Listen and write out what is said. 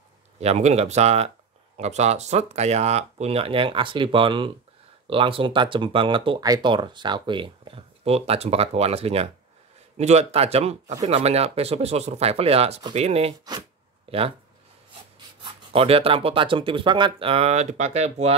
Ya mungkin nggak bisa seret kayak punyanya yang asli bawaan langsung tajam banget tuh Aitor, saya akui. Ya, itu tajam banget bawaan aslinya. Ini juga tajam, tapi namanya peso-peso survival ya seperti ini ya. Kalau dia terlampau tajam tipis banget, dipakai buat